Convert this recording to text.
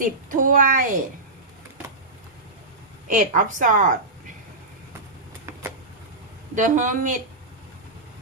10ถ้วย Eight of Swords The Hermit.